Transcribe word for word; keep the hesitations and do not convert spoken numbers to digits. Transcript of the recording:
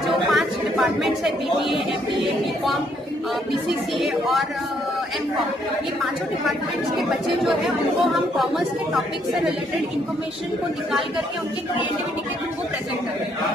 जो पांच डिपार्टमेंट्स है, B B A, M B A, B com, B C C A और M com, ये पांचों डिपार्टमेंट्स के बच्चे जो है, उनको हम कॉमर्स के टॉपिक से रिलेटेड इंफॉर्मेशन को निकाल करके उनकी क्रिएटिविटी के थ्रू वो प्रेजेंट करते हैं।